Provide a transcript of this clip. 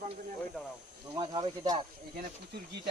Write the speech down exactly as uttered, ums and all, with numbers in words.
দু মাছ হবে কি দেখ, এখানে প্রচুর গিট।